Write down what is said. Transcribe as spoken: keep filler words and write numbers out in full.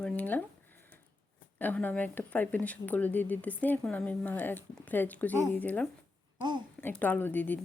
নিলাম। এখন আমি একটা ফ্রাই প্যানে সবগুলো দিয়ে দিতেছি। এখন আমি এক পেঁয়াজ কুচিয়ে দিয়ে দিলাম, একটু আলু দিয়ে দিলাম।